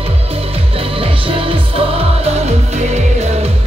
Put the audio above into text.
Dein Lächeln ist voller Empfehlung.